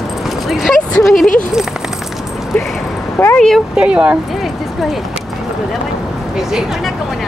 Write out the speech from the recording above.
Hi, sweetie. Where are you? There you are. Yeah, just go ahead. You go that way. We're not going.